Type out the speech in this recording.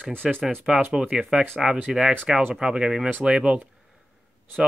Consistent as possible with the effects. Obviously, the Axgals are probably going to be mislabeled. So